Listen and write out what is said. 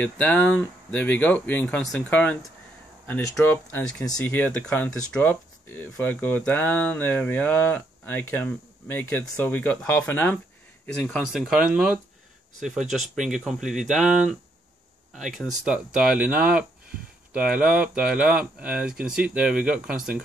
It down, there we go, we're in constant current and it's dropped. As you can see here, the current is dropped. If I go down, there we are, I can make it so we got half an amp is in constant current mode. So if I just bring it completely down, I can start dialing up, dial up, dial up. As you can see, there we go, constant.